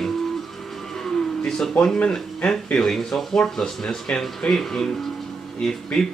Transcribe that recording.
Disappointment and feelings of worthlessness can creep in if people